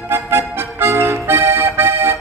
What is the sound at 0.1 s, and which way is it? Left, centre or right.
Accordion, right.